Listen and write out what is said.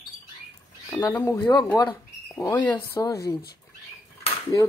A canária morreu agora. Olha só, gente. Meu